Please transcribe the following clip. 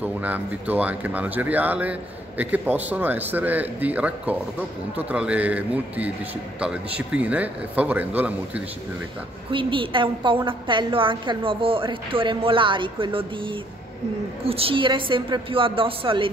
Un ambito anche manageriale e che possono essere di raccordo appunto tra le discipline, favorendo la multidisciplinarità. Quindi è un po' un appello anche al nuovo rettore Molari, quello di cucire sempre più addosso alle